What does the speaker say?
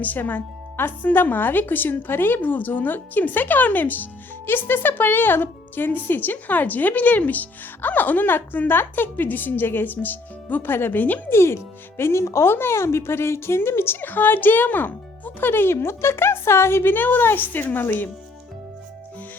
Hemen. Aslında mavi kuşun parayı bulduğunu kimse görmemiş. İstese parayı alıp kendisi için harcayabilirmiş. Ama onun aklından tek bir düşünce geçmiş. Bu para benim değil. Benim olmayan bir parayı kendim için harcayamam. Bu parayı mutlaka sahibine ulaştırmalıyım.